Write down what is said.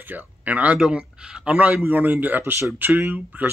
Out. And I'm not even going into episode 2 because